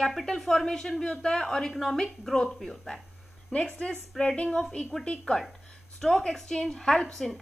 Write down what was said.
Capital formation भी होता है और इकोनॉमिक ग्रोथ भी होता है। Next is spreading of equity cult. Stock exchange helps in